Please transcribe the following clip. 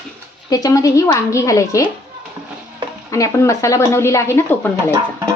त्याच्यामध्ये ही वांगी घालायची आणि आपण मसाला बनवलेला आहे ना तो पण घालायचा.